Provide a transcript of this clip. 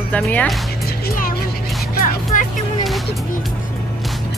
Damia? Yeah, but first I want to look at these.